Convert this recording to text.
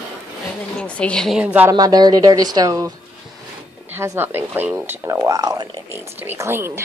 And then you can see the inside of my dirty, dirty stove. It has not been cleaned in a while, and it needs to be cleaned.